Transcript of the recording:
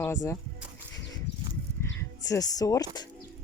Це сорт.